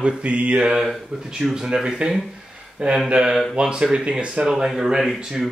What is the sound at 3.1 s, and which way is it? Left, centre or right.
Speech, centre.